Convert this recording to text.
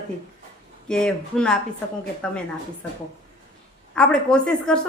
નથી કે હું ના આપી શકું કે તમે ના આપી શકો. આપણે કોશિશ કરશું.